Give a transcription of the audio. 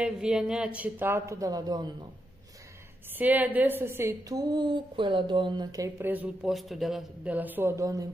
Viene accettato dalla donna. Se adesso sei tu quella donna che hai preso il posto della sua donna in